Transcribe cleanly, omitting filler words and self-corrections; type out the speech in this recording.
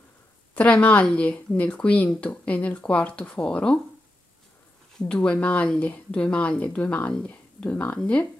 3 maglie nel quinto e nel quarto foro, 2 maglie, 2 maglie, 2 maglie, 2 maglie.